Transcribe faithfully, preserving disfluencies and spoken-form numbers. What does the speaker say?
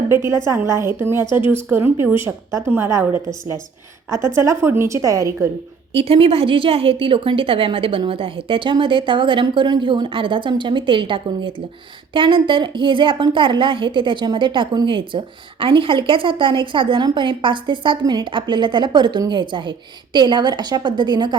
तब्येतीला चांगला आहे. तुम्ही याचा ज्यूस करून पिऊ शकता तुम्हाला आवडत असल्यास. आता चला फोडणीची तयारी करू. इथं मी भाजी जी आहे ती लोखंडी तव्यामध्ये बनवत आहे. त्याच्यामध्ये तवा गरम करून घेऊन अर्धा चमचा मी तेल टाकून घेतलं. त्यानंतर हे जे आपण कारलं आहे ते त्याच्यामध्ये टाकून घ्यायचं आणि हलक्याच हाताने एक साधारणपणे पाच ते सात मिनिट आपल्याला त्याला परतून घ्यायचं आहे. तेलावर अशा पद्धतीनं.